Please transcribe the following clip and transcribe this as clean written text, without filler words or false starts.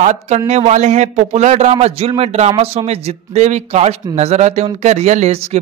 बात करने वाले हैं पॉपुलर ड्रामा जुल्म ड्रामा शो में जितने भी कास्ट नजर आते हैं उनका रियल एज के।